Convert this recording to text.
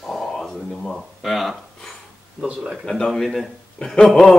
Oh, dat is niet normaal. Ja. Dat is wel lekker. En dan winnen.